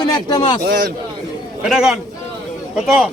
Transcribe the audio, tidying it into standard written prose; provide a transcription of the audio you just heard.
একটা মাছ। এটা গান কত?